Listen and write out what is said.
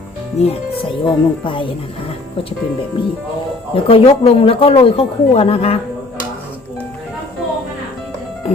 เนี่ยใส่ออมลงไปนะคะ ก็จะเป็นแบบนี้ แล้วก็ยกลงแล้วก็โรยข้าวคั่วนะคะ ลำโพงมันอ่ะ